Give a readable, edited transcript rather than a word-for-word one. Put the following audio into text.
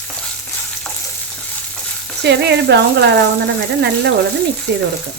ചെറിയൊരു ബ്രൗൺ കളറാവുന്നിടം വരെ നല്ലപോലെ ഒന്ന് മിക്സ് ചെയ്ത് കൊടുക്കുക.